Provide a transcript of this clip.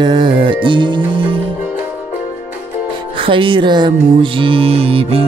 خير مجيب.